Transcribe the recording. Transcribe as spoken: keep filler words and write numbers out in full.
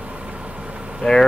There.